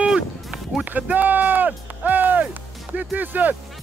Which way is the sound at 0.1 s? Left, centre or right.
Centre.